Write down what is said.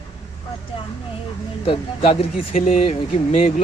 করতে আমি এই তা দাদির কি ছেলে কি মেয়েগুলো?